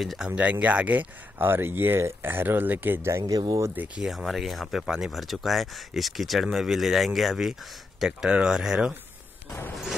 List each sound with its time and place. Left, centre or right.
0.0 s speech: centre
0.3 s speech: centre
3.1 s speech: right
3.7 s speech: right
4.0 s speech: centre